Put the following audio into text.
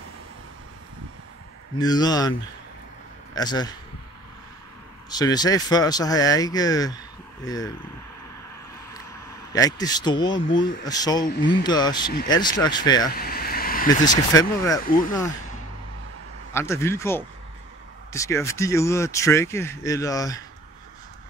Nederen. Altså, som jeg sagde før, så har jeg ikke... Jeg er ikke det store mod at sove udendørs i al slags vejr. Men det skal fandme være under andre vilkår. Det skal være, fordi jeg er ude at trekke, eller.